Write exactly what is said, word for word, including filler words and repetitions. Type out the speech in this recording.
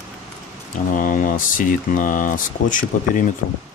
Она у нас сидит на скотче по периметру.